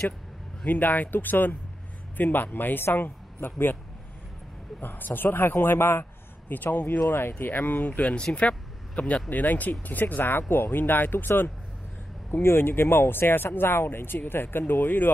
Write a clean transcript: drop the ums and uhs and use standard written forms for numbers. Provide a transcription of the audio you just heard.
Chiếc Hyundai Tucson phiên bản máy xăng đặc biệt, sản xuất 2023. Thì trong video này thì em Tuyền xin phép cập nhật đến anh chị chính sách giá của Hyundai Tucson cũng như những cái màu xe sẵn giao để anh chị có thể cân đối được.